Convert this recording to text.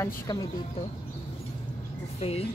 Lunch kami dito. Buffet.